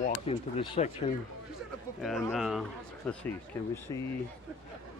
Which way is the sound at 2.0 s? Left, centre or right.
Centre.